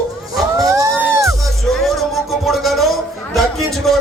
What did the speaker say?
అమ్మవారి యొక్క జోడు ముక్కు పుడకను దక్కించుకో.